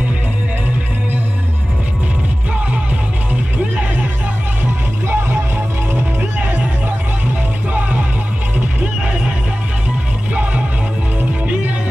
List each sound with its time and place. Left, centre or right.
5.0 s vehicle: right
11.1 s music: right